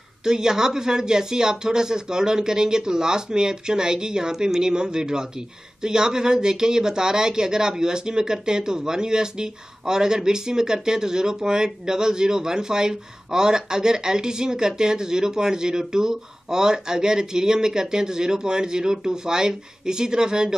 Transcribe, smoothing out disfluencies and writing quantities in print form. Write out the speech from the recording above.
तो यहाँ पे फ्रेंड्स जैसे ही आप थोड़ा सा स्क्रॉल डाउन करेंगे तो लास्ट में ऑप्शन आएगी यहाँ पे मिनिमम विड्रॉ की। तो यहाँ पे फ्रेंड्स देखें ये बता रहा है कि अगर आप USD में करते हैं तो 1 USD और अगर BTC में करते हैं तो 0.0015 और अगर LTC में करते हैं तो 0.02 और अगर इथेरियम में करते हैं तो 0.025। इसी तरह फ्रेंड्स।